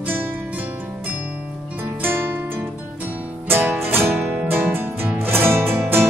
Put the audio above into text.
(no speech)